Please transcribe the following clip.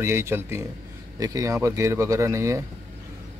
यही चलती हैं। देखिए यहाँ पर गियर वगैरह नहीं है।